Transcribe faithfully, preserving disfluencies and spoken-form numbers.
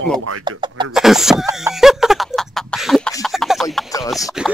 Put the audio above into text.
Oh my god. It's like dust.